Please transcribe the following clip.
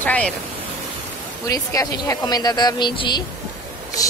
Já era. Por isso que a gente recomenda vir de